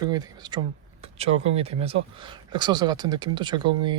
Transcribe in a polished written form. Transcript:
적용이 되면서 렉서스 같은 느낌도 적용이.